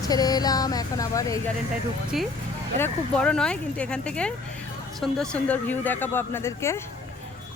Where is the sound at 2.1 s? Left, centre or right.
Centre.